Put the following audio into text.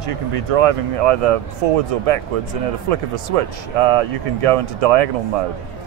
You can be driving either forwards or backwards, and at a flick of a switch, you can go into diagonal mode.